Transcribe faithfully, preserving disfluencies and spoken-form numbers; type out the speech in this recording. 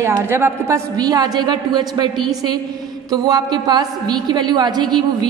R. जब आपके पास we आ जाएगा to H by T से, तो वो आपके पास वी की वैल्यू आ जाएगी, वो वी।